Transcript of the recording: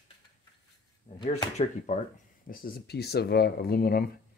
And here's the tricky part. This is a piece of aluminum.